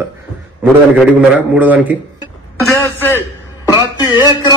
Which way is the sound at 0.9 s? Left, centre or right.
Centre.